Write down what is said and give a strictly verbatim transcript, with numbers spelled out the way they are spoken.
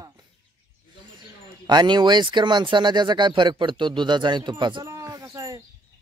आणि वयस्कर माणसांना त्याचा काय फरक पडतो दुधाचा आणि तुपाचा? माणसाला कसं आहे.